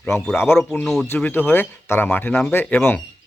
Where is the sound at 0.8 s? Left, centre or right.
Centre.